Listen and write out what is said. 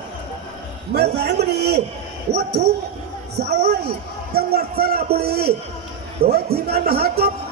แม่แสงมณีวัดทุ่งสาวให้จังหวัดสระบุรี โดยทีมงานมหากบ